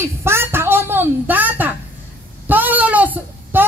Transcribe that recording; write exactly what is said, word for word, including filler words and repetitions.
Fata o mondata, todos los.